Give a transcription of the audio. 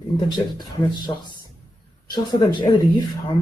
انت مش قادر تفهم الشخص، الشخص هذا مش قادر يفهم.